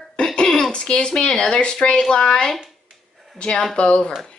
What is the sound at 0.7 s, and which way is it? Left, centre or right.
A woman's voice, left.